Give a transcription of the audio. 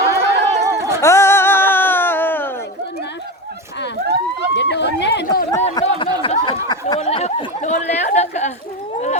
เออ ขึ้นนะ เดี๋ยวโดนแน่โดนโดนโดนโดนนะคะโดนแล้วโดนแล้วนะคะ